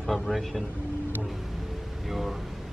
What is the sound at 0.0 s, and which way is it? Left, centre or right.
Speech, centre.